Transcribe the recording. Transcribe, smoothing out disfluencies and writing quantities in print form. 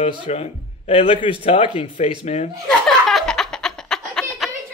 Strong. Hey, look who's talking, face man. Okay, let me